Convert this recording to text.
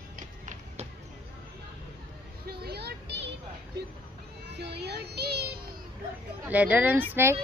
Show your teeth. Show your teeth. Ladder and snake.